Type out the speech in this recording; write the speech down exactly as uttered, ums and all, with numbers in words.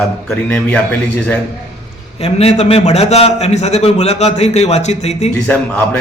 કરીને બી આપેલી છે સાહેબ. એમને તમે મળ્યા હતા? એમની સાથે કોઈ મુલાકાત થઈ, કઈ વાતચીત થઈ હતી? જી સાહેબ, આપણે.